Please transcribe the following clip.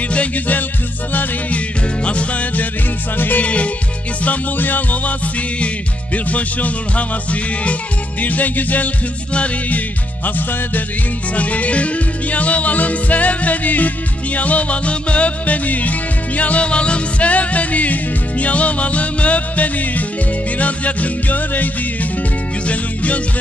Bir de güzel kızları hasta eder insanı. İstanbul Yalovası bir hoş olur havası. Bir de güzel kızları hasta eder insanı. Yalovalım sev beni, Yalovalım öp beni. Yalovalım sev beni, Yalovalım öp beni. Biraz yakın göreydim güzelim gözleri.